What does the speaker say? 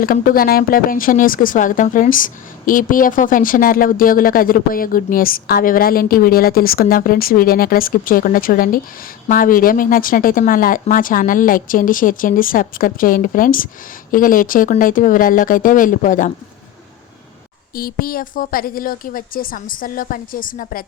Welcome to Gana employee pension న్యూస్కి స్వాగతం friends. EPFO పెన్షనర్ల ఉద్యోగులకు అదిరిపోయే గుడ్ న్యూస్. ఆ వివరాలు ఏంటి వీడియోలో తెలుసుకుందాం ఫ్రెండ్స్. వీడియోని ఎక్కడ స్కిప్ చేయకుండా చూడండి. మా వీడియో మీకు నచ్చినట్టయితే మా ఛానల్ లైక్ చేయండి, షేర్ చేయండి, సబ్స్క్రైబ్ చేయండి ఫ్రెండ్స్. ఇక లేట్ చేయకుండా అయితే వివరాల్లోకి అయితే వెళ్ళిపోదాం. ఈపీఎఫ్ఓ పరిధిలోకి వచ్చే సంస్థల్లో పనిచేస్తున్న ప్రతి